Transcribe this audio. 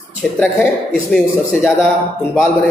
क्षेत्रक है, इसमें वो सबसे ज़्यादा इन्वॉल्व।